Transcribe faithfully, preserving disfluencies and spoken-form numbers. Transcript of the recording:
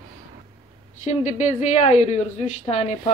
Şimdi bezeyi ayırıyoruz. üç tane.